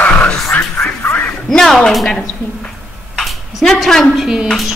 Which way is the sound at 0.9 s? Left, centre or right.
Left.